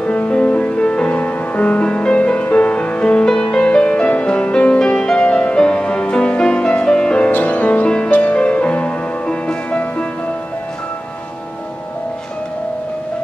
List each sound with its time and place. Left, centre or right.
0.0 s music: left